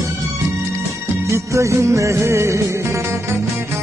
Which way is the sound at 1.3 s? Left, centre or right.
Right.